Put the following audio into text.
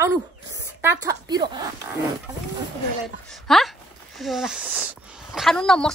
आउनु, तातो छ, पिरो। खानु न।